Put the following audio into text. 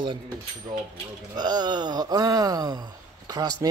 Maybe it's all broken up. Oh. Crossed me.